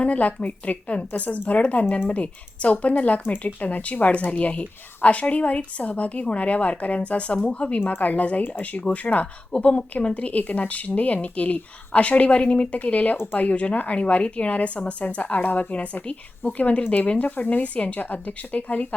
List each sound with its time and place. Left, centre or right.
0.0 s a woman's voice: left
17.7 s a woman's voice: left
18.0 s speech: left